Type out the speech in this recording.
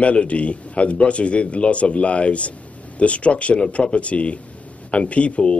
Melody has brought with it loss of lives, destruction of property, and people.